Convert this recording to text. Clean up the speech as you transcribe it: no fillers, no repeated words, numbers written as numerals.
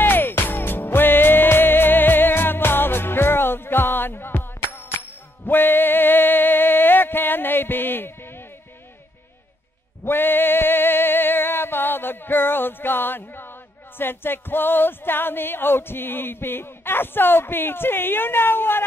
Hey, where have all the girls gone? Where can they be? Where have all the girls gone since they closed down the OTB? SOBT, you know what